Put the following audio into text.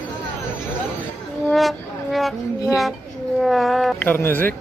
Carne seca.